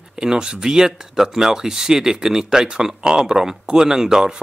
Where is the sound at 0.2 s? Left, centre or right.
Centre.